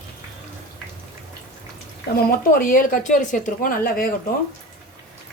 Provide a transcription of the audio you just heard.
நம்ம மொத்தம் ஒரு 7 கச்சோரி சேர்த்துருக்கோம். நல்லா வேகட்டும்.